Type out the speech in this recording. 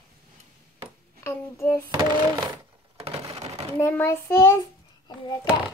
And this is Nemesis. And look at.